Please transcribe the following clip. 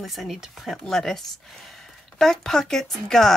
At least I need to plant lettuce. Back pockets got.